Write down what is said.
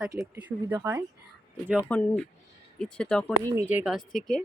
থাকলে একটু সুবিধা হয়, তো যখন ইচ্ছে তখনই নিজের গাছ থেকে।